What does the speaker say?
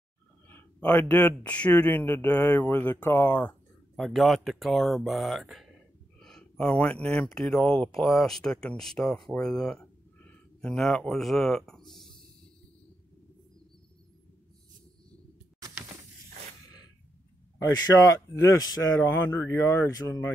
I did shooting today with the car. I got the car back. I went and emptied all the plastic and stuff with it, and that was it. I shot this at 100 yards with my